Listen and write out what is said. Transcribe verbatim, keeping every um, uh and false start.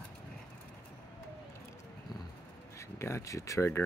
She got you, Trigger.